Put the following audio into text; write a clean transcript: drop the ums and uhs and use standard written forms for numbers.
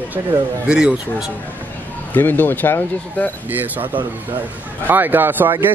Check it out. Videos for it. So they've been doing challenges with that? Yeah, so I thought it was that one. All right, guys. So I guess.